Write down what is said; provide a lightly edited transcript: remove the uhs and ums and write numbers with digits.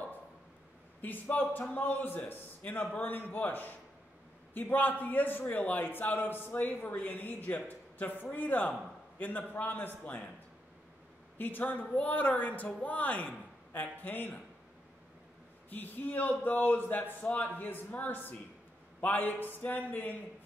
He spoke to Moses in a burning bush. He brought the Israelites out of slavery in Egypt to freedom in the Promised Land. He turned water into wine at Cana. He healed those that sought his mercy by extending